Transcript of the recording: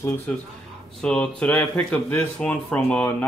Exclusives. So today I picked up this one from